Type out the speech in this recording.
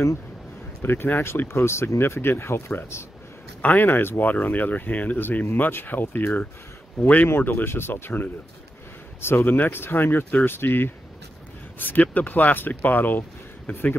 But it can actually pose significant health threats. Ionized water, on the other hand, is a much healthier, way more delicious alternative. So the next time you're thirsty, skip the plastic bottle and think